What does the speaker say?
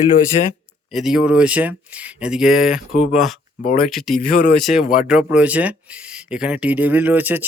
রয়েছে, এদিকেও রয়েছে, এদিকে খুব বড় একটি টিভিও রয়েছে, ওয়ার্ড্রপ রয়েছে, এখানে টি টেবিল রয়েছে।